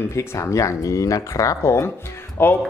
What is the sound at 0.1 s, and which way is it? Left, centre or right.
Speech, left.